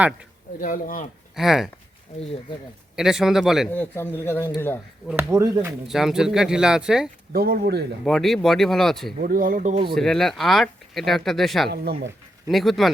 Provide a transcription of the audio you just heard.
8। এটা হলো 8। হ্যাঁ। এই যে দেখেন। এটা সম্বন্ধে বলেন। এই যে চামচিলকা দেখেন ঢিলা, ওর বডি দেখেন। চামচিলকা ঢিলা আছে। ডবল বডি এটা। বডি ভালো আছে। বডি ভালো, ডবল বডি। সিরিয়ালের 8, এটা একটা দেশাল। 8 নম্বর। নিখুঁত মানে।